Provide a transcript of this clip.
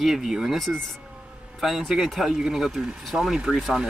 Give you, and this is finance, they're going to tell you, you're going to go through so many briefs on